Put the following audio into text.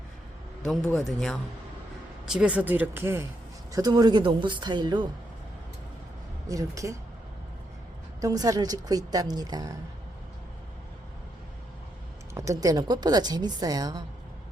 농부거든요. 집에서도 이렇게 저도 모르게 농부 스타일로 이렇게 농사를 짓고 있답니다. 어떤 때는 꽃보다 재밌어요.